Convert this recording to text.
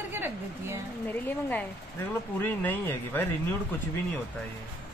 करके रख देती है। मेरे लिए मंगाए। देख लो पूरी नहीं है कि भाई, रिन्यूड कुछ भी नहीं होता ये।